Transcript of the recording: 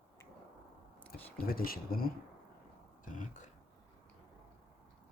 Давайте ще додамо. Так.